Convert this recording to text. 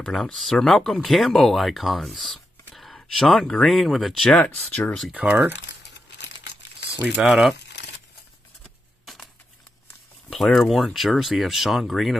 Pronounce Sir Malcolm Campbell icons. Shonn Greene with a Jets jersey card. Sleeve that up. Player worn jersey of Shonn Greene.